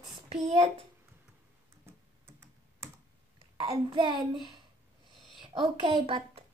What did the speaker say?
Speed. And then, okay, but.